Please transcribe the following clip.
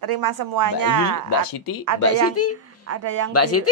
Terima semuanya. Mbak Yul, Mbak Siti, Mbak Ada yang Siti, ada yang Mbak Siti.